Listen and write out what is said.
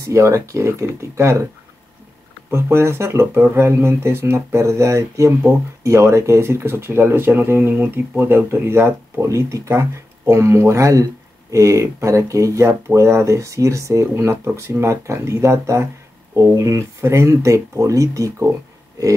Y ahora quiere criticar. Pues puede hacerlo, pero realmente es una pérdida de tiempo. Y ahora hay que decir que Xóchitl Gálvez ya no tiene ningún tipo de autoridad política o moral para que ella pueda decirse una próxima candidata o un frente político.